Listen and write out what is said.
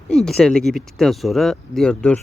İngiltere Ligi bittikten sonra diğer 4